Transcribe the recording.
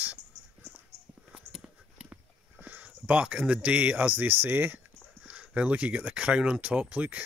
Back in the day, as they say. And look, you get the crown on top, look.